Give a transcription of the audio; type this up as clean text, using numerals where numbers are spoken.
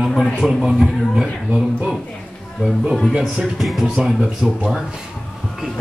I'm going to put them on the internet and let them vote. Let them vote. We got 6 people signed up so far.